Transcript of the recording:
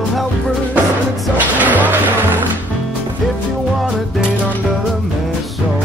Helpers, and it's up to you not alone. If you want a date under the mistletoe.